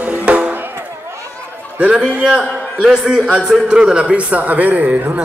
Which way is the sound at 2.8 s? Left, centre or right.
Centre.